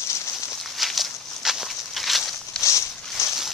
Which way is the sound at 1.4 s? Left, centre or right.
Centre.